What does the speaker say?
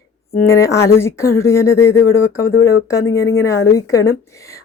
ഇങ്ങനെ ആലോചിക്കുകയാണ് ഞാനത് ഇത് ഇവിടെ വെക്കാം, ഇത് ഇവിടെ വെക്കാമെന്ന് ഞാനിങ്ങനെ ആലോചിക്കുകയാണ്.